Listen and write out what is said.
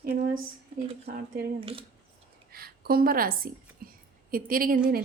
Universe, ఇది card తిరిగింది. కుంభరాశి. ఇది తిరిగింది, నేను.